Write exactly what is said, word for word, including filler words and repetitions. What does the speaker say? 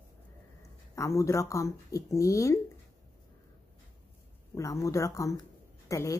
عمود رقم اتنين، والعمود رقم تلاتة.